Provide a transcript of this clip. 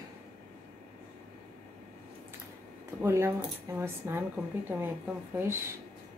তো বললাম আজকে আমার স্নান কমপ্লিট, আমি একদম ফ্রেশ।